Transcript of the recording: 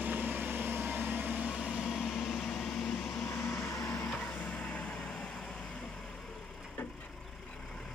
(no speech)